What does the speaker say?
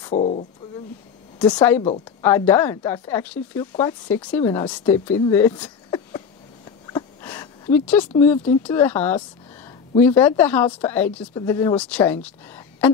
For disabled. I don't. I actually feel quite sexy when I step in there. We just moved into the house. We've had the house for ages, but then it was changed. And